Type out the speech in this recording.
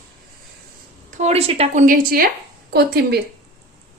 थोडीशी टाकून घ्यायची आहे कोथिंबीर.